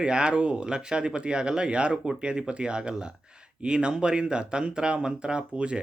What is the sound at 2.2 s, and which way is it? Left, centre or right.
Speech, right.